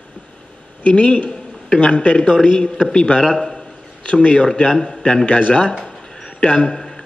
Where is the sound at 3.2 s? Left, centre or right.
Centre.